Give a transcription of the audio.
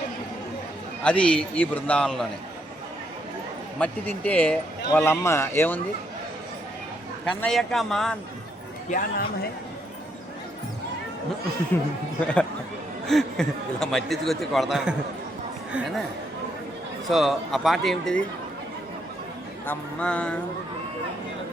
అది ఈ బృందావనంలోనే. మట్టి తింటే వాళ్ళ అమ్మ ఏముంది, కన్నయ్య కా మాన్ క్యా నామ్ హై, ఇలా మట్టించుకొచ్చి కొడతాను. సో ఆ పాట ఏమిటిది? అమ్మా.